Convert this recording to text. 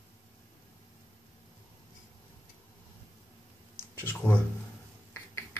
Just gonna.